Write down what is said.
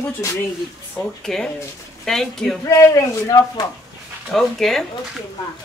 Able to bring it. Okay. Thank you. Pray rain will not fall. Okay. Okay, ma.